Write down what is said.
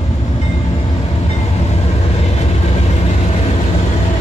(no speech)